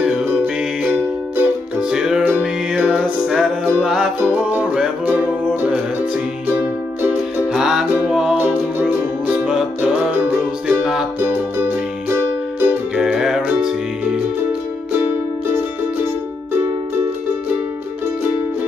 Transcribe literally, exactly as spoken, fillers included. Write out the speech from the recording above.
To be. Consider me a satellite forever orbiting. I knew all the rules, but the rules did not know me. Guarantee.